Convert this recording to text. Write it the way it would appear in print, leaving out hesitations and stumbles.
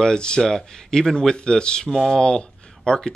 Was even with the small architecture.